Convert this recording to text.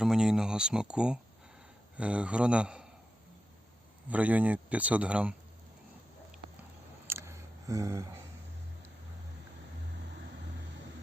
Гармонійного смаку. Грона в районі 500 грам.